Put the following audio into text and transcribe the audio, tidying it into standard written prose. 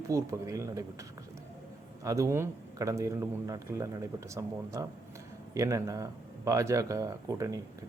திருப்பூர் பகுதியில் நடைபெற்றிருக்கிறது. அதுவும் கடந்த 2-3 நாட்களில் நடைபெற்ற சம்பவம் தான். என்னென்னா, பாஜக கூட்டணி.